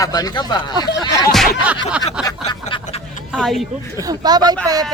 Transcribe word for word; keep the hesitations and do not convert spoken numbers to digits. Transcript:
Laban ka ba? Ayop. Bye-bye, Pepe.